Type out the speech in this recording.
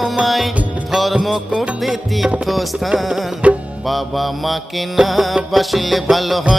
মায় ধর্ম করতে তীর্থস্থান। বাবা মাকে না বাসিলে ভালো হয়।